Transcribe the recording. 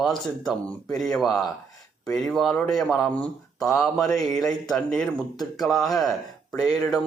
சித்தம் பெரியவா. பெரியவாளுடைய மனம் தாமரை இலை தண்ணீர் முத்துக்களாக பிளேரிடும்.